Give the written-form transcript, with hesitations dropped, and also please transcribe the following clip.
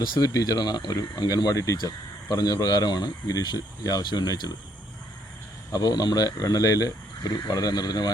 Saraswati teacher എന്ന ഒരു anganwadi teacher പറഞ്ഞ പ്രകാരമാണ് ഗിരീഷ് ഈ ആവശ്യം ഉന്നയിച്ചത്. അപ്പോൾ നമ്മുടെ വെണ്ണലയിലെ ഒരു വളരെ നിർധനമായ